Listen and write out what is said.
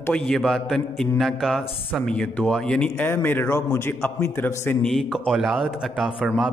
तय्यबातन इन्नका समीउद दुआ, यानी ए मेरे रब मुझे अपनी तरफ से नेक औलाद अता फरमा।